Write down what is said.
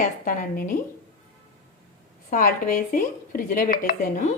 వేస్తానండి నేను. సాల్ట్ వేసి ఫ్రిడ్జ్లో పెట్టేసాను.